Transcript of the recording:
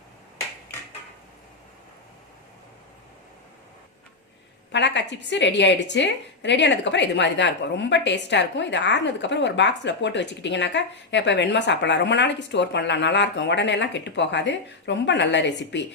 பலாக்காய் chips ready ஆயிடுச்சு. Ready ஆனதுக்கப்புறம் இது மாதிரி தான் இருக்கும். ரொம்ப டேஸ்ட்டாக இருக்கும். இது ஆறுனதுக்கப்புறம் ஒரு பாக்ஸில் போட்டு வச்சுக்கிட்டிங்கனாக்கா எப்போ வேணுமா சாப்பிடலாம். ரொம்ப நாளைக்கு ஸ்டோர் பண்ணலாம், நல்லாயிருக்கும். உடனேலாம் கெட்டு போகாது. ரொம்ப நல்ல ரெசிபி.